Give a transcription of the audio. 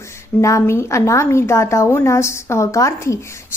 નામી અનામી દાતાઓના સહકારથી.